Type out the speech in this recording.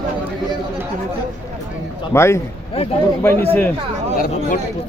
ভাই। ভাই নিচে।